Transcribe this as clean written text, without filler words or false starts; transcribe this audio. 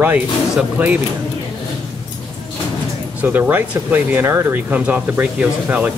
Right subclavian. So the right subclavian artery comes off the brachiocephalic